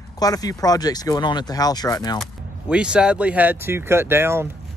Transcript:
Quite a few projects going on at the house right now. We sadly had to cut down